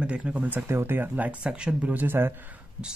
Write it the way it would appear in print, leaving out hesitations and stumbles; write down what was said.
में देखने को मिल सकते होते हैं, like section bruises है।